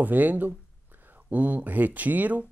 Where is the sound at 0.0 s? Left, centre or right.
Right.